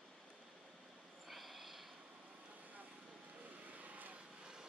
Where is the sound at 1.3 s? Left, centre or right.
Centre.